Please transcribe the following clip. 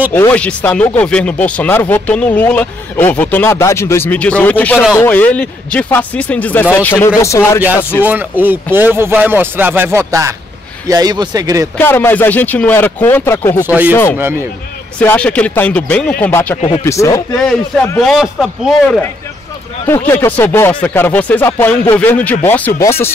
Hoje está no governo Bolsonaro, votou no Lula, ou votou no Haddad em 2018 e chamou ele de fascista em 17. Não chamou o Bolsonaro de fascista. O povo vai mostrar, vai votar. E aí você grita. Cara, mas a gente não era contra a corrupção? Só isso, meu amigo. Você acha que ele tá indo bem no combate à corrupção? PT, isso é bosta pura! Por que que eu sou bosta, cara? Vocês apoiam um governo de bosta e o bosta